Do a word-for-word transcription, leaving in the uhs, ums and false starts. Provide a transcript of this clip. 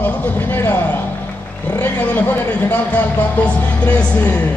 Guadalupe Primera, Reina de la Feria Regional Jalpan dos mil trece.